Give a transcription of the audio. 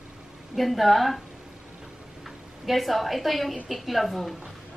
Ganda. Guys, oh, ito yung Itik Lavo.